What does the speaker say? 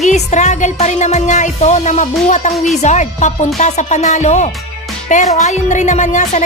Struggle pa rin naman nga ito na mabuhat ang Wizard papunta sa panalo. Pero ayon rin naman nga sa